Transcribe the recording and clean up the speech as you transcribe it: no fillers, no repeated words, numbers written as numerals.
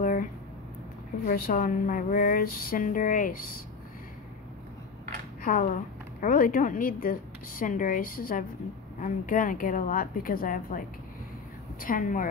Reverse holo, and my rare is Cinderace. Holo. I really don't need the Cinderaces. I'm gonna get a lot because I have like 10 more.